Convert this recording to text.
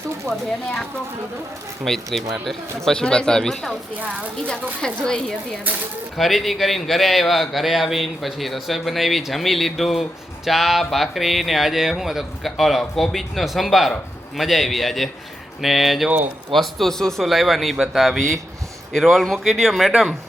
Super અને આ frock લીધું. મૈત્રી માટે પછી ઘરે જઈને બતાવી. બતાવશે. હા, હવે બીજા કપડાં જોઈએ અત્યારે. ખરીદી કરીને ઘરે આવ્યા. ઘરે આવીને પછી રસોઈ બનાવી, જમી લીધું, ચા ભાખરી ને આજે શું હતું, ઓલો કોબીજનો સંભારો. મજા આવી આજે. ને જો વસ્તુ શું શું લાવ્યા નહીં બતાવી. એ રોલ મૂકી દો મેડમ.